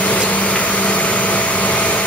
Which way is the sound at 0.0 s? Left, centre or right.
Left.